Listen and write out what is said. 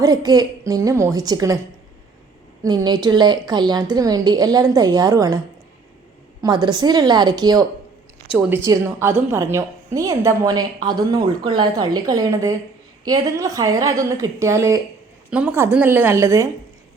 അവരൊക്കെ നിന്നെ മോഹിച്ചിക്കണ്. നിന്നേറ്റുള്ള കല്യാണത്തിന് വേണ്ടി എല്ലാവരും തയ്യാറുമാണ്. മദ്രസയിലുള്ള ആരൊക്കെയോ ചോദിച്ചിരുന്നു, അതും പറഞ്ഞു. നീ എന്താ മോനെ അതൊന്നും ഉൾക്കൊള്ളാതെ തള്ളിക്കളയണത്? ഏതെങ്കിലും ഹയറായതൊന്ന് കിട്ടിയാൽ നമുക്കത് നല്ലത്.